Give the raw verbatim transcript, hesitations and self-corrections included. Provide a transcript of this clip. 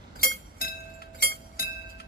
(no speech)